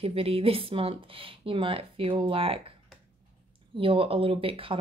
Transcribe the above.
This month, you might feel like you're a little bit cut